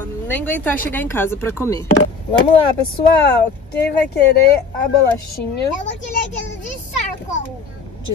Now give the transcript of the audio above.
Nem aguentar chegar em casa pra comer. Vamos lá, pessoal. Quem vai querer a bolachinha? Eu vou querer aquele de circle. De